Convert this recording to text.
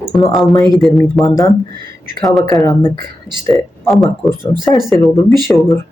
Onu almaya giderim idmandan. Çünkü hava karanlık. İşte Allah korusun serseri olur, bir şey olur.